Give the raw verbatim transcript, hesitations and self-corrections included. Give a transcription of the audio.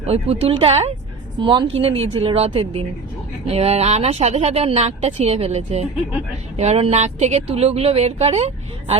ওই পুতুলটা মম কিনে দিয়েছিল রথের দিন। এবার আনার সাথে সাথে ওর নাকটা ছিঁড়ে ফেলেছে। এবার ওর নাক থেকে তুলোগুলো বের করে আর।